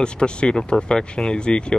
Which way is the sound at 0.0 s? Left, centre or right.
Left.